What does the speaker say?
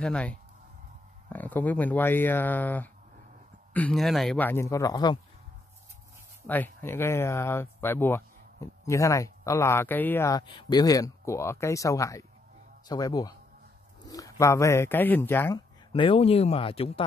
Thế này, không biết mình quay như thế này các bạn nhìn có rõ không? Đây, những cái vải bùa như thế này, đó là cái biểu hiện của cái sâu hại, sâu vẽ bùa. Và về cái hình dáng, nếu như mà chúng ta